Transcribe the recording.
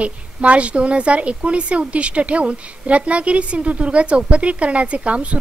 मार्च 2019 हे उद्दिष्ट ठेवून रत्नागिरी सिंधुदुर्ग चौपदरीकरणाचे काम सुरू.